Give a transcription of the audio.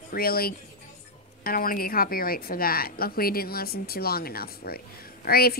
Really, I don't want to get copyright for that. Luckily, I didn't listen too long enough for it. Alright, if